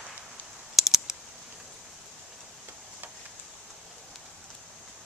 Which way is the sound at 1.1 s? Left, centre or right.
Centre.